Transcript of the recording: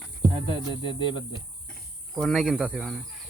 হ্যাঁ, দে দে দে দে, এবার দে। পর নাই কিন্তু আছে মানে।